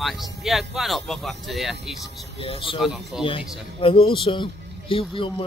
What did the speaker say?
Yeah, why not Rob Rafter? Yeah, he's so, on form, yeah. So. And also, he'll be on my.